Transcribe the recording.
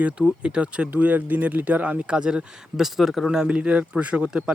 যেহেতু এটা হচ্ছে 2-1 দিনের লিটার, আমি কাজের ব্যস্ততার কারণে আমি লিটার পরিষ্কার করতে পারি।